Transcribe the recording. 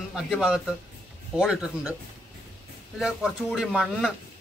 മധ്യഭാഗത്ത് ഹോളിട്ടിട്ടുണ്ട്. ഇതിൽ കുറച്ചുകൂടി മണ്ണ്